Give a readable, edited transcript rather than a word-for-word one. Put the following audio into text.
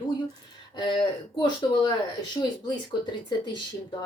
Коштувала щось близько 30 з чим-то.